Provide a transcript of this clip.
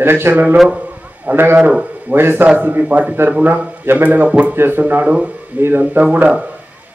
ఎలక్షన్లలో అన్నగారు వైఎస్ఆర్సీపీ పార్టీ తరఫున ఎమ్మెల్యేగా పోటీ చేస్తున్నాడు. మీరంతా కూడా.